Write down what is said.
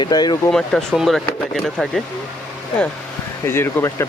এটা এরকম একটা সুন্দর একটা প্যাকেটে থাকে। হ্যাঁ, এই যে এরকম একটা।